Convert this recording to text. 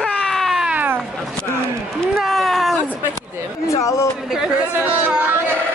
Nah. It's all over the Christmas party.